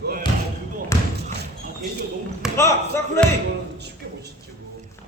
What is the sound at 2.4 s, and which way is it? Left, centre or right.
Basketball bounce, centre.